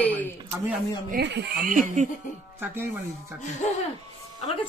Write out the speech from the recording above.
আমি আমি আমি আমি আমি চাটনি বানিয়েছি, চাটনি। আমার কাছে।